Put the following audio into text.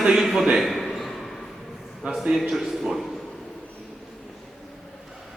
Дають води. Вона стає черствою.